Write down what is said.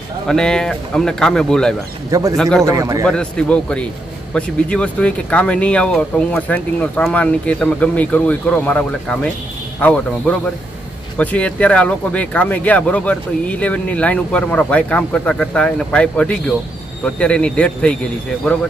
અને અમને કામે બોલાવ્યા, નકર તમે જબરદસ્તી બહુ કરી. પછી બીજી વસ્તુ એ કે કામે નહીં આવો તો હું આ સેન્ટિંગનો સામાન કે તમે ગમે એ કરવું એ કરો, મારા બોલે કામે આવો તમે, બરોબર. પછી અત્યારે આ લોકો બે કામે ગયા, બરોબર. તો E11ની લાઈન ઉપર મારા ભાઈ કામ કરતાં કરતાં એને પાઇપ અડી ગયો, તો અત્યારે એની ડેથ થઈ ગયેલી છે, બરોબર.